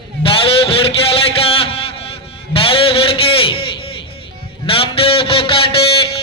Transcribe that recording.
बाळू घोडके आलाय का? बाळू घोडके, नामदेव कोकाटे.